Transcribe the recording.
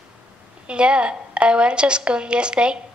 Yeah, I went to school yesterday.